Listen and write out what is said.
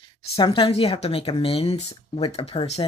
Sometimes you have to make amends with a person.